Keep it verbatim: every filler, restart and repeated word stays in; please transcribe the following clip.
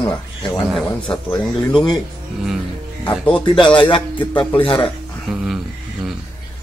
Lah hewan-hewan satwa yang dilindungi Hmm. atau tidak layak kita pelihara. Hmm. Hmm.